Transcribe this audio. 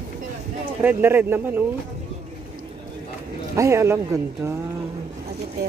Red na red naman, oh. Ay, alam, ganda. Ate.